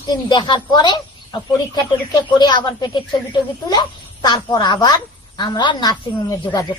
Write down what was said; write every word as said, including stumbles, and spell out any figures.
দিন দেখার পরে পরীক্ষা টরীক্ষা করে আবার পেটের ছবি টবি তুলে তারপর আবার আমরা নার্সিংহোমে যোগাযোগ।